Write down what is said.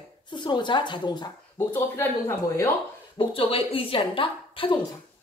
스스로자 자동사. 목적어 필요한 동사 뭐예요? 목적어에 의지한다 타동사.